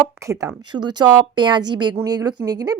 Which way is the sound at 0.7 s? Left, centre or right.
Right.